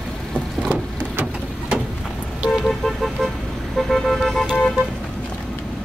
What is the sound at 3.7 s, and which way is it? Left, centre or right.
Toot, centre.